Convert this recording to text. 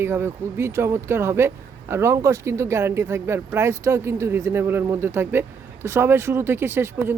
হবে, খুবই চমৎকার হবে। আর রং কস কিন্তু গ্যারান্টি থাকবে, আর প্রাইসটাও কিন্তু রিজনেবলের মধ্যে থাকবে। তো সবাই শুরু থেকে শেষ পর্যন্ত।